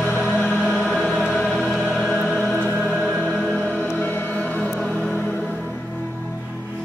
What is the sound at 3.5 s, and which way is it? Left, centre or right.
Music, left.